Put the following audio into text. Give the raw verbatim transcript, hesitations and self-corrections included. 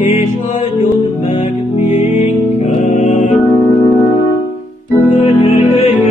És áldjon meg minket. Könyörüljön.